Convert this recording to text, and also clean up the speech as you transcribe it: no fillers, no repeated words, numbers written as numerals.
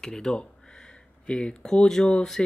けれど、恒常性。